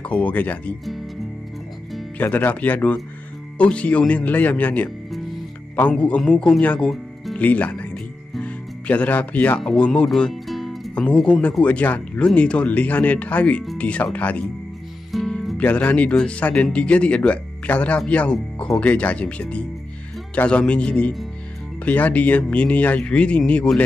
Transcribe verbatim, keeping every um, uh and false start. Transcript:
ခေါ်ဝေါ်ခဲ့ကြသည်။ဗျာတရာဘုရားတွင် အုပ်စီအုံနှင့်လက်ရများနှင့် ပေါင်ကူအမိုးကုန်းများကို လေ့လာနိုင်သည်။ဗျာတရာဘုရားအဝင်မုတ်တွင် အမိုးကုန်းနှစ်ခုအကြားလွတ်နေသောလေဟာနယ်ထား၍တည်ဆောက်ထားသည်။ဗျာတရာနေ့တွင်စတင်တည်ခဲ့သည့်အတွက် ဗျာတရာဘုရားဟုခေါ်ခဲ့ကြခြင်းဖြစ်သည်။ကြာစွာမင်းကြီးသည် ဘုရားတည်ရန်မြေနေရာရွေးသည့်နေ့ကိုလည်း